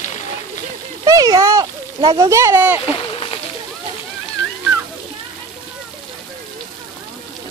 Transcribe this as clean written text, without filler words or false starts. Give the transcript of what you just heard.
There you go. Now go get it.